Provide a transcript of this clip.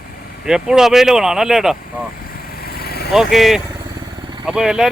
എപ്പോഴും അവൈലബിൾ ആണല്ലേ ഏട്ടാ? ആ. ഓക്കെ, അപ്പോൾ എല്ലാവരും.